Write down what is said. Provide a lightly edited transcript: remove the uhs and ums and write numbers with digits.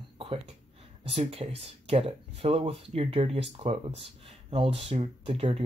Quick. A suitcase. Get it. Fill it with your dirtiest clothes. An old suit, the dirtier.